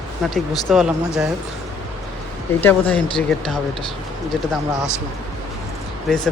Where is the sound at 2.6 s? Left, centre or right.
Centre.